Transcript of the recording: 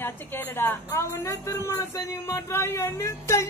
கேளுடா. அவனே திருமணம் செஞ்சுக்க மாட்டான், என்ன.